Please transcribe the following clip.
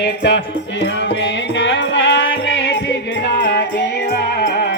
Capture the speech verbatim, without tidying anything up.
એ હવે નવાને જીગડા દેવા.